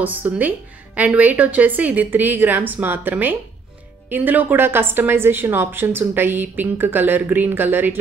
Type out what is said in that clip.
వస్తుంది. And wait వచ్చేసి ఇది 3 గ్రామ్స్ మాత్రమే. ఇందులో కూడా కస్టమైజేషన్ ఆప్షన్స్ ఉంటాయి. Pink colour, green colour.